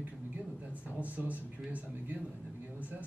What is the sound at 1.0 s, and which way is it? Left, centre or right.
Speech, right.